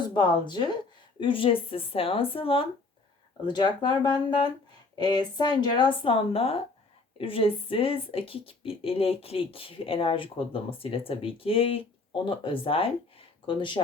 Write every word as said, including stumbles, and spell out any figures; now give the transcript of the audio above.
Balcı ücretsiz seans alan alacaklar benden. E, Sencer Aslan da ücretsiz akik bileklik enerji kodlamasıyla tabii ki ona özel konuşarak.